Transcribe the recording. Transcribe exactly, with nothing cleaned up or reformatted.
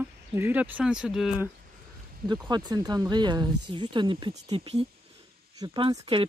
Vu l'absence de, de croix de Saint-André, euh, c'est juste un petit épi. Je pense qu'elle est